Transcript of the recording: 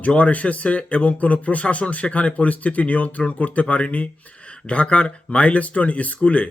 জ্বর এসেছে এবং কোনো প্রশাসন সেখানে পরিস্থিতি নিয়ন্ত্রণ করতে পারেনি। ঢাকার মাইলস্টোন স্কুলে।